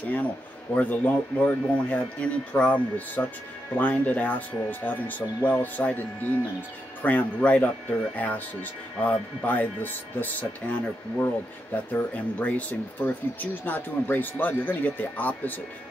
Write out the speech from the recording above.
Channel, or the Lord won't have any problem with such blinded assholes having some well-sighted demons crammed right up their asses by this satanic world that they're embracing. For if you choose not to embrace love, you're going to get the opposite.